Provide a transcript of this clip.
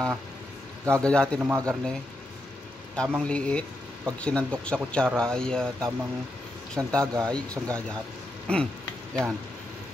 Gagayatin ng mga garne. Tamang liit. Pag sinandok sa kutsara ay tamang isang tagay, isang gayat. Yan.